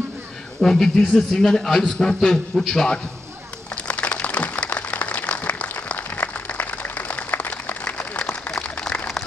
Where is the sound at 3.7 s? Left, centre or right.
Left.